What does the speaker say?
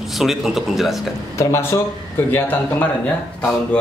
Sulit untuk menjelaskan. Termasuk kegiatan kemarin ya, tahun